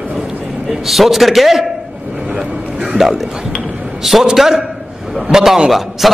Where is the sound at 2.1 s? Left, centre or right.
Centre.